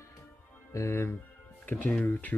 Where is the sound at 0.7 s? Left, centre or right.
Left.